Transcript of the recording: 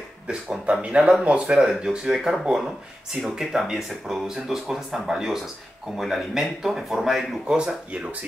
Descontamina la atmósfera del dióxido de carbono, sino que también se producen dos cosas tan valiosas como el alimento en forma de glucosa y el oxígeno.